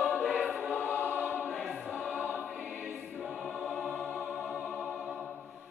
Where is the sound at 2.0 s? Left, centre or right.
Right.